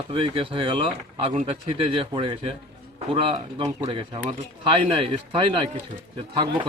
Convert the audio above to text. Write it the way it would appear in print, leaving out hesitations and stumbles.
রাত্রেই কেস হয়ে গেল, আগুনটা ছিটে যে পড়ে গেছে, পুরা একদম পড়ে গেছে। আমাদের স্থায়ী নাই, স্থায়ী নাই কিছু যে থাকবো।